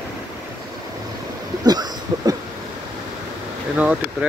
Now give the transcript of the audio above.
Ino oti.